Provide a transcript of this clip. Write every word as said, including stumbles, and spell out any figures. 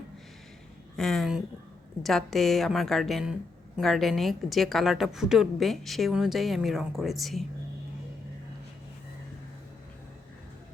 যাতে আমার গার্ডেন গার্ডেনে যে কালারটা ফুটে উঠবে সেই অনুযায়ী আমি রং করেছি।